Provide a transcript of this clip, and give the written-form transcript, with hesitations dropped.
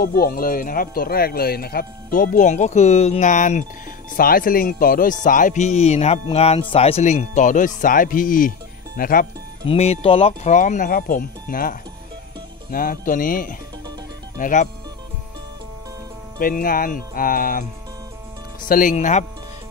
บ่วงเลยนะครับ ตัวแรกเลยนะครับ ตัวบ่วงก็คืองานสายสลิงต่อด้วยสาย PE นะครับ งานสายสลิงต่อด้วยสาย PE นะครับ มีตัวล็อกพร้อมนะครับผมนะตัวนี้ นะครับ เป็นงาน สลิงนะครับ